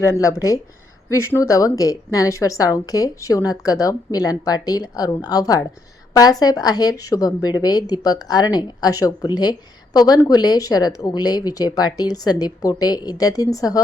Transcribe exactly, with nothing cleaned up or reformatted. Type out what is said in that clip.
Kiran लभडे, Vishnu Dawange, Dnyaneshwar Salunkhe, Shivnath Kadam, Milan Patil, Arun Awhad, Balasaheb Aher, Shubham Bidwe, Deepak Arane, Ashok बुल्हे, Pawan Ghule, Sharad Ugale, Vijay Patil, Sandeep Pote इत्यादींसह.